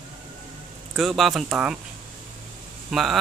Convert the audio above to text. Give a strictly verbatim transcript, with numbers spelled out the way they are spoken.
Cỡ ba phần tám, mã.